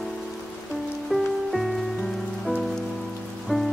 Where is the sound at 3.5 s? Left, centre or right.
Centre.